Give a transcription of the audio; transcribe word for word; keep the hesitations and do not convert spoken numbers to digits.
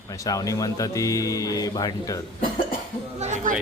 पण श्रावणी म्हणता ती भांडतात. हे बघा.